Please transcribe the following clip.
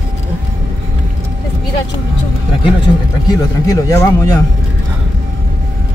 Respira, Chufle, Chufle. Tranquilo, Chufle, tranquilo, tranquilo, ya vamos, ya.